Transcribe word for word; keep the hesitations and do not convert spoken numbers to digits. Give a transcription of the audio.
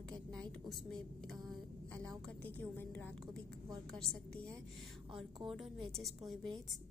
At night, उसमें allow करते हैं कि वुमेन रात को भी वर्क कर सकती है। और code on wages prohibits.